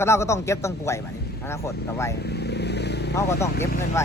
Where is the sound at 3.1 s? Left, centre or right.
Centre.